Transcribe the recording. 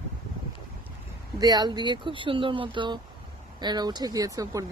দেয়াল দিয়ে খুব সুন্দর মতো এরা উঠে গিয়েছে উপর।